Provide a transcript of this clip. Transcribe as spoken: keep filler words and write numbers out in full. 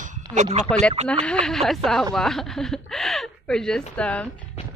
With makulit na asawa. We're just um,